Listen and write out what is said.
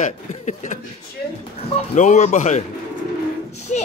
Don't worry about it.